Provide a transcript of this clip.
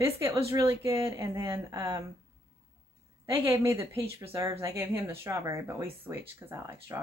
Biscuit was really good, and then they gave me the peach preserves. And they gave him the strawberry, but we switched because I like strawberry.